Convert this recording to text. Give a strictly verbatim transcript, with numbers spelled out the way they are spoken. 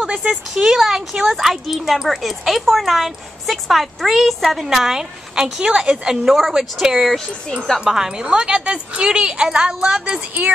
This is Keela, and Keela's I D number is eight four nine six five three seven nine, and Keela is a Norwich Terrier. She's seeing something behind me. Look at this cutie, and I love this ear.